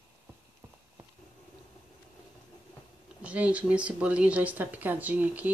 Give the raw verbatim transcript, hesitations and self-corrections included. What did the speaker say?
Gente, minha cebolinha já está picadinha aqui.